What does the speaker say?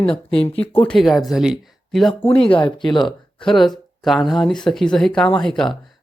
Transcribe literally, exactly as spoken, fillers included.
नेमकी कोठे गायब झाली? तिला कुणी गायब केलं? खरंच कान्हा आणि सखीचं हे काम आहे का?